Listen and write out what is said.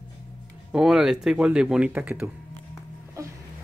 Órale, está igual de bonita que tú.